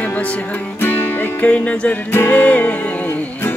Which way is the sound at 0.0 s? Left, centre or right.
Left.